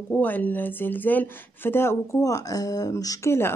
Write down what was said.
وقوع الزلزال فده وقوع مشكلة.